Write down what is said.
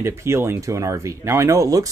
appealing to an RV. Now, I know it looks